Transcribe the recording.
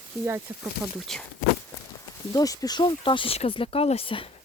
І яйця пропадуть. Дощ пішов, пташечка злякалася.